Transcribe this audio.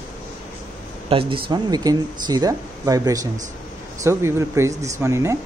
Touch this one, we can see the vibrations. So we will place this one in a